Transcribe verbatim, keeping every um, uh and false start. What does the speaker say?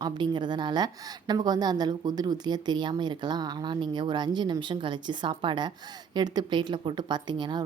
அப்படிங்கிறதுனால நமக்கு வந்து அந்தளவுக்கு உதிரி உதிரியாக தெரியாமல் இருக்கலாம். ஆனால் நீங்கள் ஒரு அஞ்சு நிமிஷம் கழித்து சாப்பாடை எடுத்து பிளேட்டில் போட்டு பார்த்தீங்கன்னா.